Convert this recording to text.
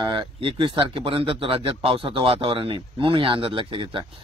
21 तारखेपर्यंतच राज्यात पावसाचं वातावरण आहे, म्हणून हे अंदाज लक्षात घ्यायचा.